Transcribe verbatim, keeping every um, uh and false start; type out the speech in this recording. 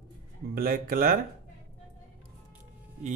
Black colour.